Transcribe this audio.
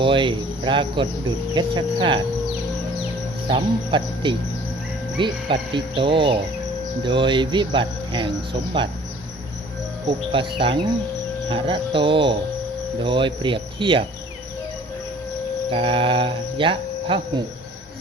ยปรากฏดุจเพชฌฆาต สัมปติ วิปัตติโต โดยวิบัติแห่งสมบัติ อุปสังหรโต โดยเปรียบเทียบ กายะพหุ